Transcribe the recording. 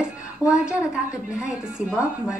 وجرت عقب نهاية السباق.